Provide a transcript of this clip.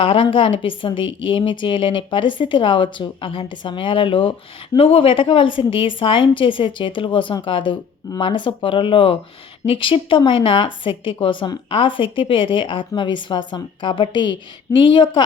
భారంగా అనిపిస్తుంది. ఏమీ చేయలేని పరిస్థితి రావచ్చు. అలాంటి సమయాలలో నువ్వు వెతకవలసింది సాయం చేసే చేతుల కోసం కాదు, మనసు పొరల్లో నిక్షిప్తమైన శక్తి కోసం. ఆ శక్తి పేరే ఆత్మవిశ్వాసం. కాబట్టి నీ యొక్క